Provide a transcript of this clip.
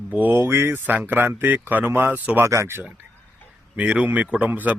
భోగి, సంక్రాంతి, కనుమ శుభాకాంక్షలు అండి. మీరు మీ కుటుంబ సభ్యులు.